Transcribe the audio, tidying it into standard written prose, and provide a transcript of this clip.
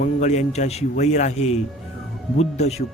मंगळ यांच्याशी वैर आहे. बुध, शुक्र.